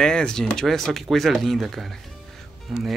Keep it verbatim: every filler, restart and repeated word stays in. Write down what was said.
N E S, gente, olha só que coisa linda, cara. Um N E S.